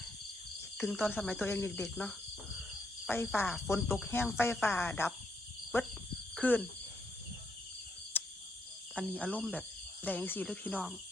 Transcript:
คิดถึงตอนสมัยตัวเองเด็กๆเนาะ ไฟฟ้าฝนตกแฮงไฟฟ้าดับเบิดคืน อันนี้อารมณ์แบบได้จั่งซี้เลยพี่น้อง